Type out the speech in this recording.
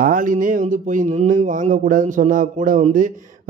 ஸ்டாலினே வந்து போய் நின்று வாங்கக்கூடாதுன்னு சொன்னால் கூட வந்து.